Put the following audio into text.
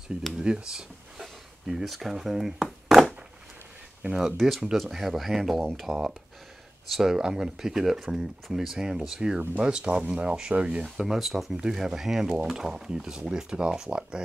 So you do this kind of thing. And this one doesn't have a handle on top, so I'm going to pick it up from these handles here. Most of them, I'll show you, but most of them do have a handle on top, and you just lift it off like that.